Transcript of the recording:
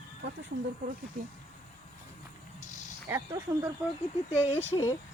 কত সুন্দর প্রকৃতি, এত সুন্দর প্রকৃতিতে এসে।